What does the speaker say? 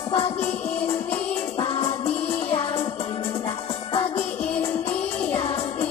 Pagi ini pagi yang indah, pagi ini yang